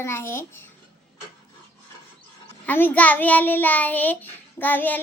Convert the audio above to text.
आहे. आम्ही गावी आलेलो आहे. गावी.